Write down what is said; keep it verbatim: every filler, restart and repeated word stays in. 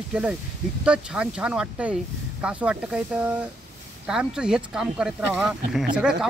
केलंय, इतकं छान छान वाटतंय का असं वाटतं का इथं कायमचं हेच काम करत राहा, सगळं काम.